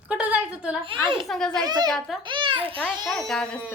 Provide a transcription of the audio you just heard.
कुठं जायचं तुला? आजी संग जायचं का आता? काय काय काय कागद?